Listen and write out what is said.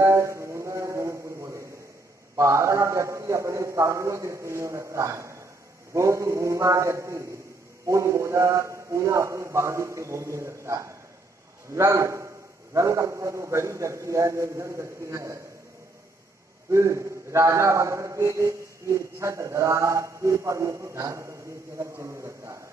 सुन गुण बोले। 12 व्यक्ति अपने कानों से सुनने लगता है। गुण गूंगा व्यक्ति पुण्य बोला पुनः अपनी वाणी से बोलने लगता है। रंग रंग का मतलब जो गरीब व्यक्ति है, निर्धन व्यक्ति है, फिर राजा बनकर के फिर छत्र धरा, सिर पर मुकुट धारण करके चलने लगता है।